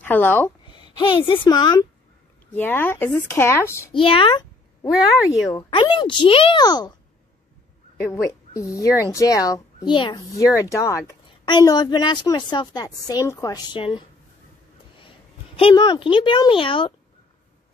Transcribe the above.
Hello? Hey, is this Mom? Yeah? Is this Cash? Yeah? Where are you? I'm in jail! Wait, you're in jail? Yeah. You're a dog. I know, I've been asking myself that same question. Hey, Mom, can you bail me out?